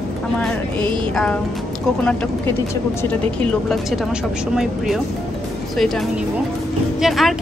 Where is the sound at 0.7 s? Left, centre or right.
Centre.